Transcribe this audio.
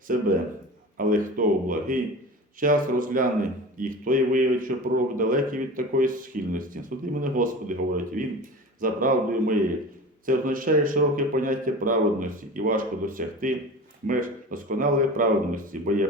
Себе. Але хто у благий час розгляне їх, той виявить, що пророк далекий від такої схильності. "Суди мене, Господи, — говорить він, — за правдою моєю". Це означає широке поняття праведності, і важко досягти меж досконалої праведності, бо є.